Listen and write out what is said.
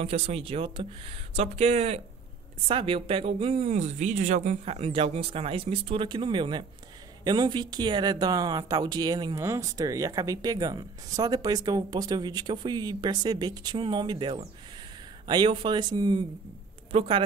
Que eu sou um idiota. Só porque, sabe, eu pego alguns vídeos de alguns canais e misturo aqui no meu, né? Eu não vi que era da tal de Ellen Monster e acabei pegando. Só depois que eu postei o vídeo que eu fui perceber que tinha um nome dela. Aí eu falei assim pro cara.